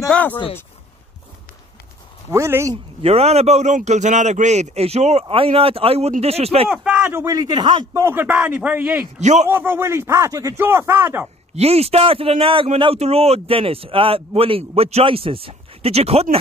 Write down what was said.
Bastard. Willie, you're on about uncles and at a grave. Is your... I wouldn't disrespect... It's your father, Willie, that has Uncle Barney where he is. Over Willie's Patrick, it's your father. Ye started an argument out the road, Dennis, Willie, with Joyce's. That you couldn't